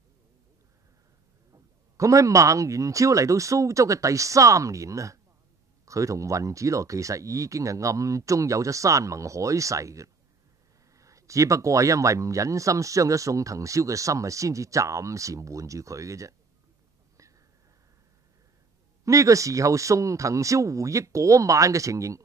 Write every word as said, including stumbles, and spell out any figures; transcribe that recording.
咁喺孟元超嚟到蘇州嘅第三年啊，佢同雲子羅其實已經係暗中有咗山盟海誓嘅，只不過係因為唔忍心傷咗宋藤霄嘅心啊，先至暫時瞞住佢嘅啫。呢個時候，宋藤霄回憶嗰晚嘅情形。